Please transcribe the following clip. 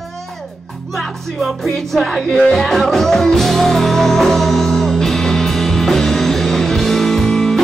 街はピタゲ。